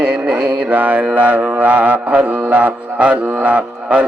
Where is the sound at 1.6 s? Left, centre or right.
Right.